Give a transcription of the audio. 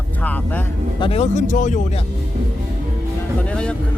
ฉากนะ ตอนนี้เขาขึ้นโชว์อยู่เนี่ย ตอนนี้เขายัง